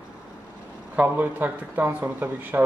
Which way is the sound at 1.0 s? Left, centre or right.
Right.